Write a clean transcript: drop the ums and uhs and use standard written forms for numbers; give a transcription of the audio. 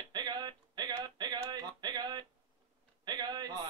Hey guys, hey guys, hey guys, hey guys, hey guys.